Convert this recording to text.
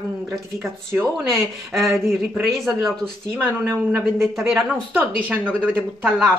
gratificazione, di ripresa dell'autostima, non è una vendetta vera. Non sto dicendo che dovete buttare.